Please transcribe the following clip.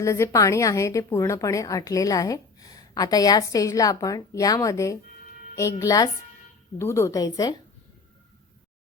जे पाणी आहे ते पूर्णपणे आटलेलं आहे. आता या स्टेजला आपण यामध्ये एक ग्लास दूध ओतायचं आहे.